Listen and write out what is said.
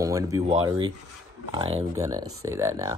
Going to be watery. I am gonna say that now.